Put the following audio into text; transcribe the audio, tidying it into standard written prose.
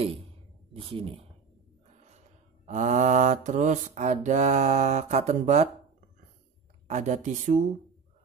Di sini. Terus ada cotton bud, ada tisu.